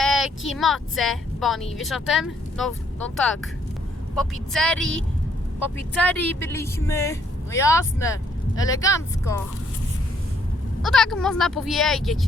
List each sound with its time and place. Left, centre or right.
0.0 s speech: centre
10.8 s speech: centre